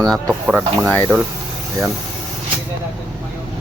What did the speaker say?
Mga tukrad mga idol. Ayan.